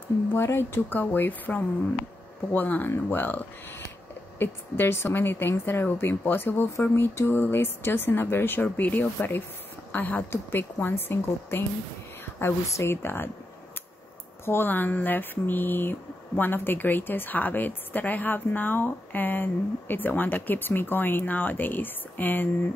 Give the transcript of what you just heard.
What I took away from Poland, well, there's so many things that it will be impossible for me to list just in a very short video, but if I had to pick one single thing, I would say that Poland left me one of the greatest habits that I have now, and it's the one that keeps me going nowadays, and